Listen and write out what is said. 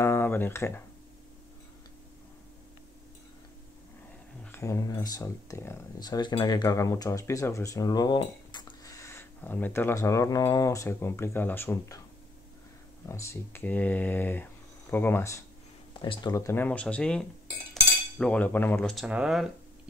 Berenjena. Berenjena salteada. Ya sabéis que no hay que cargar mucho las pizzas, porque si no luego al meterlas al horno se complica el asunto. Así que poco más. Esto lo tenemos así. Luego le ponemos los Chana Dal.